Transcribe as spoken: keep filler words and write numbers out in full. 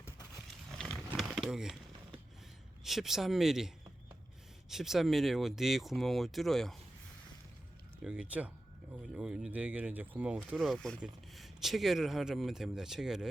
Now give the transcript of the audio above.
여기 십삼 밀리미터, 십삼 밀리미터 요거 네 구멍을 뚫어요. 여기 있죠? 요거, 요거 네 개를 이제 구멍을 뚫어 갖고 이렇게 체결을 하면 됩니다. 체결을.